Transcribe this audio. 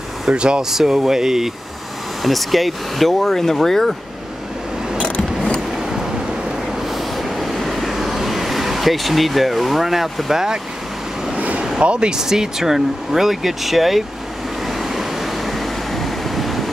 There's also an escape door in the rear, in case you need to run out the back. All these seats are in really good shape.